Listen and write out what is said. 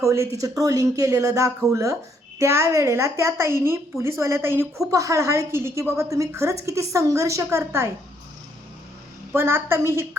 दाखवले, तिचं ट्रोलिंग केलेलं दाखवलं. त्यावेळेला त्या ताईनी, पोलीसवाल्या ताईनी खूप हळहळ केली की बाबा, तुम्ही खरंच किती संघर्ष करताय. पण आता मी ही.